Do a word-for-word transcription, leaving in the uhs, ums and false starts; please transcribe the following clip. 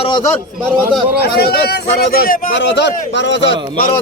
বারো হাজার, বারো হাজার, বারো হাজার, বারো হাজার, বারো হাজার, বারো হাজার, বারো।